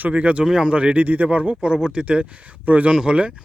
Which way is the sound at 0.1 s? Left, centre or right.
Right.